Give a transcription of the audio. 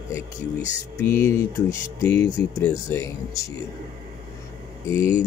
É que o Espírito esteve presente. Ele.